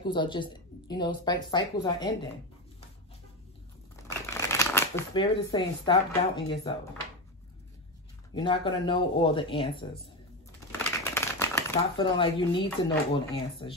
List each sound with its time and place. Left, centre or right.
0.0 s speech: centre
4.3 s speech: centre
8.4 s speech: centre
11.1 s speech: centre